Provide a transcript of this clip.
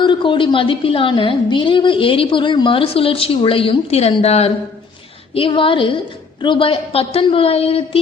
கோடி மதிப்பிலான விரைவு எரிபொருள் மறுசுழற்சி உலையும் திறந்தார். இவ்வாறு ரூபாய் 19.